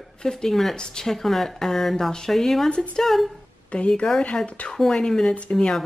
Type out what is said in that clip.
15 minutes, check on it, and I'll show you once it's done. There you go, it had 20 minutes in the oven.